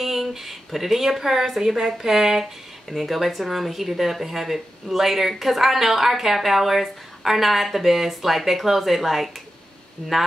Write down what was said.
Put it in your purse or your backpack, and then go back to the room and heat it up and have it later. Because I know our cap hours are not the best. Like, they close at like 9.